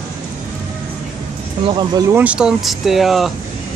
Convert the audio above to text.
Und noch ein Ballonstand, der